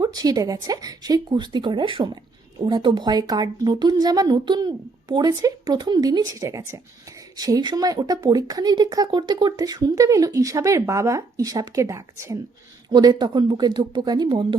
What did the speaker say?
ছিঁড়ে গেছে সেই কুস্তি করার সময়। ওরা তো ভয়ে কার্ড নতুন জামা নতুন পরেছে, প্রথম দিনই ছিঁড়ে গেছে। সেই সময় ওটা পরীক্ষা নিরীক্ষা করতে করতে শুনতে পেল ইসাবের বাবা ইসাবকে ডাকছেন। ওদের তখন বুকের ধুকপুকানি বন্ধ।